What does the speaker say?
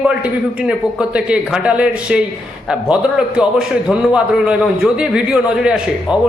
TV 15-এর পক্ষ থেকে ঘাটালের সেই ভদ্রলোককে অবশ্যই ধন্যবাদ রইল এবং যদি ভিডিও নজরে আসে।